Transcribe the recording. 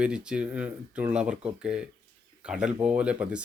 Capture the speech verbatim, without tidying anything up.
വിവരിച്ചിട്ടുള്ളവർക്കൊക്കെ കടൽ പോലെ.